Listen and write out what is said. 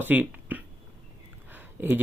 এই যে।